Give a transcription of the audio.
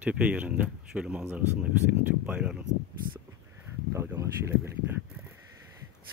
Tepe yerinde şöyle manzarasını da göstereyim. Türk bayrağının dalgalanışıyla birlikte.